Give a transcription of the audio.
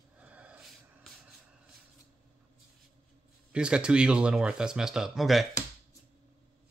He's got two Eagles of the North. That's messed up. Okay.